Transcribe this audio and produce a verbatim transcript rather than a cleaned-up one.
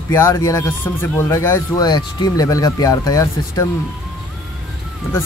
प्यार दिया ना, कसम से बोल रहा है गाइस, वो एक्सट्रीम लेवल का प्यार था यार। सिस्टम मतलब।